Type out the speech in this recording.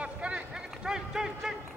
しっかり出口ちょいちょいちょい。